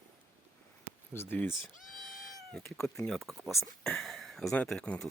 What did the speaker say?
Ось дивіться, яке котенятко класне. А знаєте, як воно тут?